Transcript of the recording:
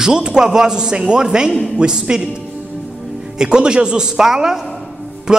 Junto com a voz do Senhor vem o Espírito. E quando Jesus fala para o